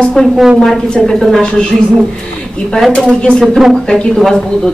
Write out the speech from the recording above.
Поскольку маркетинг – это наша жизнь, и поэтому, если вдруг какие-то у вас будут